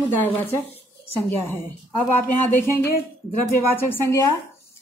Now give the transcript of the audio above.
समुदायवाचक संज्ञा है। अब आप यहाँ देखेंगे द्रव्यवाचक संज्ञा।